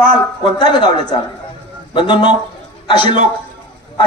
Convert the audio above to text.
चाल, कोणता बी गावले चाल. बंधूंनो, असे लोक.